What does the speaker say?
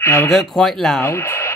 Now we'll go quite loud.